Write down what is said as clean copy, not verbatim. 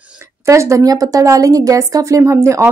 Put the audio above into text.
Fresh धनिया पत्ता डालेंगे। गैस का फ्लेम हमने ऑफ।